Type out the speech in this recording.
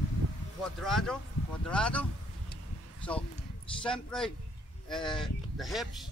Quadrado, quadrado. So sempre the hips.